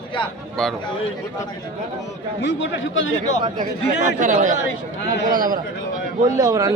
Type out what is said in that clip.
12। বলা যাবে না, বললে হবে না।